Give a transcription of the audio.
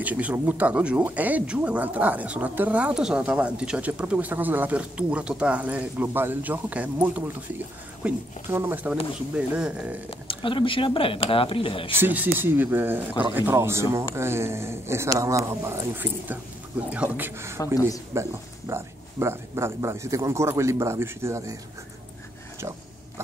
Mi sono buttato giù e giù è un'altra area, sono atterrato e sono andato avanti, cioè c'è proprio questa cosa dell'apertura totale globale del gioco che è molto molto figa. Quindi secondo me sta venendo su bene. Ma dovrebbe uscire a breve, per aprile esce. Sì, è prossimo e sarà una roba infinita. Quindi occhio. Quindi bello, bravi, bravi, bravi, bravi, siete ancora quelli bravi usciti da Rare. Ciao.